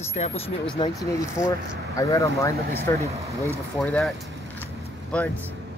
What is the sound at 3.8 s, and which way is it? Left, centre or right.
Speech, centre.